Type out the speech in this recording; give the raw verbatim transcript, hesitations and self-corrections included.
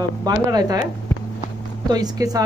बांधना रहता है। तो इसके साथ।